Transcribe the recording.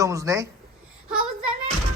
Videomuz ne? Havuzdan.